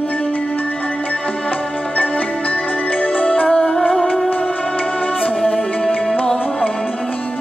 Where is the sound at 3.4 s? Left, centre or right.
Left.